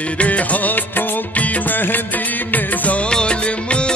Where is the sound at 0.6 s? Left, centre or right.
Left.